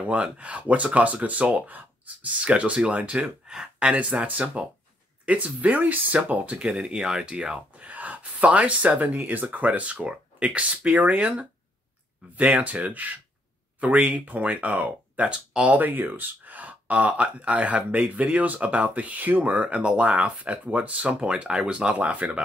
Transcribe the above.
1. What's the cost of goods sold? Schedule C line 2. And it's that simple. It's very simple to get an EIDL. 570 is the credit score. Experian Vantage 3.0. That's all they use. I have made videos about the humor and the laugh. At some point, I was not laughing about.